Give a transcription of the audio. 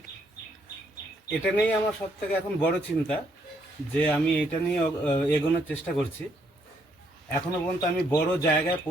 এটা নিয়েই আমার সব থেকে এখন বড় চিন্তা, যে আমি এটা নিয়ে এগোনোর চেষ্টা করছি। এখনও পর্যন্ত আমি বড় জায়গায়।